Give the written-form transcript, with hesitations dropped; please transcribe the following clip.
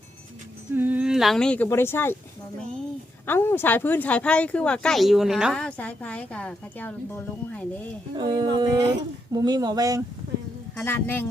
หลังนี้ก็บ่ได้ใช้ บ่มี เอ้าสายพื้นสายไผ่คือว่าใกล้อยู่นี่เนาะ อ้าวสายไฟก็เขาเจ้าบ่ลงให้เด้ เออบ่มีหมอแวง ขนาดแน่ง